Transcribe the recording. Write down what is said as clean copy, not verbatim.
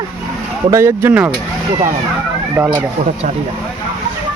ওটা এর জন্য হবে? ওটা আলাদা। ওটা আলাদা। ওটা চাটিরা।